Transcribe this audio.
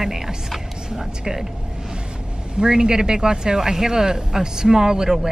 Mask, so that's good. We're gonna go to Big Lots though. I have a small little